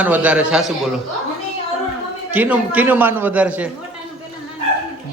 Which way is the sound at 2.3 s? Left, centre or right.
Centre.